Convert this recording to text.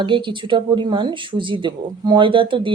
আগে কিছুটা পরিমাণ সুজি দেব, ময়দা তো।